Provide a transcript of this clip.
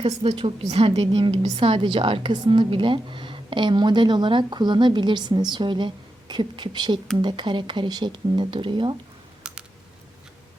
Arkası da çok güzel, dediğim gibi sadece arkasını bile model olarak kullanabilirsiniz. Şöyle küp küp şeklinde, kare kare şeklinde duruyor.